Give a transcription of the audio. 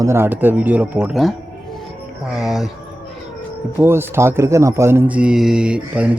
வந்து நான் அடுத்த வீடியோவில் போடுறேன். இப்போது ஸ்டாக் இருக்க நான் 15 15.